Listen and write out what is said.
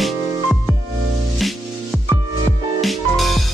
(no speech)